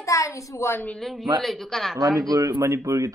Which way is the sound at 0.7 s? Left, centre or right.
Left.